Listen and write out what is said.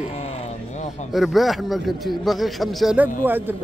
رباح ما قلتي باغي 5000 الواحد.